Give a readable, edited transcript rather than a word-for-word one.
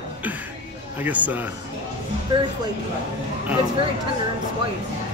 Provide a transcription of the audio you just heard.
I guess. Very flaky. It's very tender and white.